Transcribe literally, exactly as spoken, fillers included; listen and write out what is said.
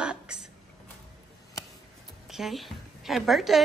Box. Okay. Happy birthday.